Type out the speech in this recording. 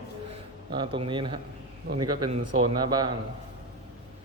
ตรงนี้นะฮะ ตรงนี้ก็เป็นโซนหน้าบ้าน